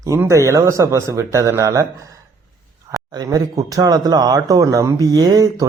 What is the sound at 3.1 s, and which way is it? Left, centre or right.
Speech, right.